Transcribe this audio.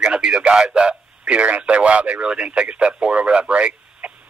Going to be the guys that people are going to say, wow, they really didn't take a step forward over that break.